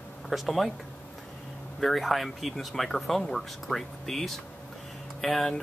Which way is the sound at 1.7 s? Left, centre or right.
Centre.